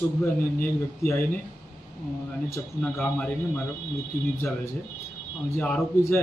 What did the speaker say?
અશોકભાઈ અને અન્ય એક વ્યક્તિ આવીને અને ચપ્પુના ઘા મારીને મારા મૃત્યુ નિપજાવેલ છે. જે આરોપી છે.